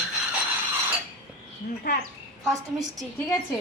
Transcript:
থাক। ফার্স্ট মিষ্টি। ঠিক আছে।